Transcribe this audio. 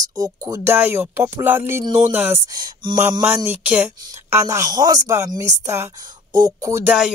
Okudayo, popularly known as Mama Nike, and her husband, Mr. Okudayo.